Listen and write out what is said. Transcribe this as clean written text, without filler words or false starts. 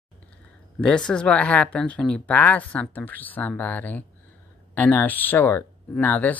This is what happens when you buy something for somebody and they're short. Now, this